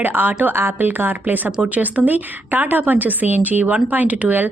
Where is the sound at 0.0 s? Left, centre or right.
Right.